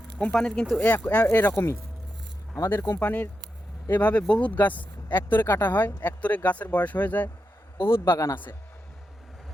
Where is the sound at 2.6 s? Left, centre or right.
Left.